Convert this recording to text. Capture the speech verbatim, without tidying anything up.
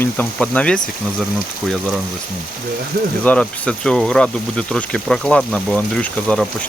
Він там в поднавесик на зернутку, я зараз засніму. І зараз після цього граду буде трошки прохладно, бо Андрюшка зараз почне.